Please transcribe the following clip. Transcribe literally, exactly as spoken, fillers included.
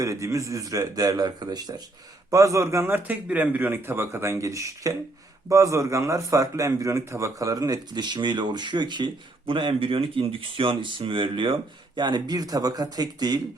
Söylediğimiz üzere değerli arkadaşlar. Bazı organlar tek bir embriyonik tabakadan gelişirken bazı organlar farklı embriyonik tabakaların etkileşimiyle oluşuyor ki buna embriyonik indüksiyon ismi veriliyor. Yani bir tabaka tek değil.